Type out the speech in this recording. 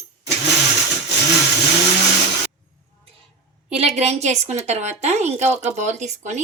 ఇలా గ్రైండ్ చేసుకున్న తర్వాత ఇంకా ఒక బౌల్ తీసుకొని